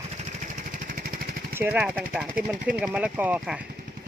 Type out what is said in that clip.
เชื้อราต่างๆ ที่มันขึ้นกับมะละกอค่ะ